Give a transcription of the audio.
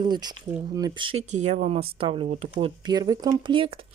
Ссылочку напишите, я вам оставлю. Вот такой вот первый комплект.